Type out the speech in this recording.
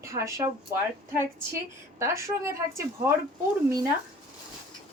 ঠাসা ওয়ার্ক থাকছে, তার সঙ্গে থাকছে ভরপুর মিনা।